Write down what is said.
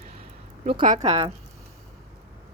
ลูกค้าค่ะ